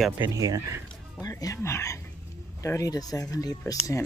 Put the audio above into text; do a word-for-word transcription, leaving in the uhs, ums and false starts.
Up in here. Where am I? thirty to seventy percent.